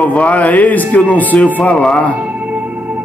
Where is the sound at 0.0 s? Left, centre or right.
Left.